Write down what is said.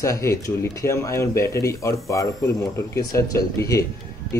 है जो lithium ion battery और पावरफुल मोटर के साथ चलती है।